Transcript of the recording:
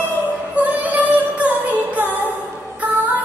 உன்னையும் கவிழ்க்க.